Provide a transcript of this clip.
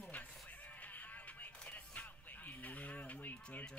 Yeah, little JoJo.